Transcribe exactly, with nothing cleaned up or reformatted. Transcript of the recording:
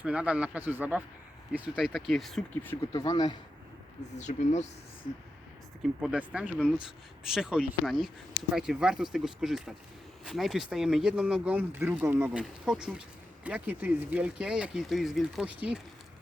Nadal na placu zabaw. Jest tutaj takie słupki przygotowane, żeby móc z, z takim podestem, żeby móc przechodzić na nich. Słuchajcie, warto z tego skorzystać. Najpierw stajemy jedną nogą, drugą nogą. Poczuć, jakie to jest wielkie, jakiej to jest wielkości.